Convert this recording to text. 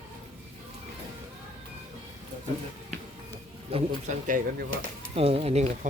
เดี๋ยวผมสั่งใจกันอยู่ว่า เออ อันนี้ก็